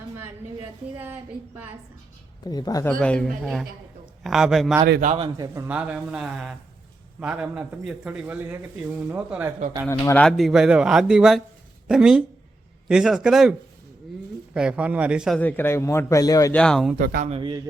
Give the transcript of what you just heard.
આમાં નવરા થઈ જાય પછી પાછા. પછી પાછા ભાઈ. હા. હા ભાઈ, મારે જવાનું છે, પણ મારે હમણાં તબિયત થોડી ઓલી છે કે હું નહોતો રાત રોકાણો. અને મારા હાર્દિકભાઈ તો, હાર્દિકભાઈ, તમે રિચાર્જ કરાવ્યું? ભાઈ, ફોનમાં રિચાર્જ કરાવ્યું. મોટભાઈ લેવા જા, હું તો કામે વી.